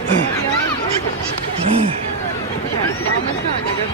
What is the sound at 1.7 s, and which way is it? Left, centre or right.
Speech, centre.